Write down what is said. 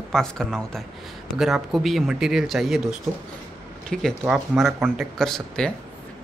पास करना होता है। अगर आपको भी ये मटेरियल चाहिए दोस्तों, ठीक है, तो आप हमारा कांटेक्ट कर सकते हैं।